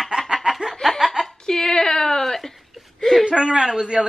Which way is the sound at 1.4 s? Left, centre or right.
Centre.